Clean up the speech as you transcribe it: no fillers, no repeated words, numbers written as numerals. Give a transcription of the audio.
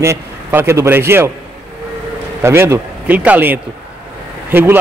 Né? Fala que é do Bregel. Tá vendo? Aquele talento. Regula.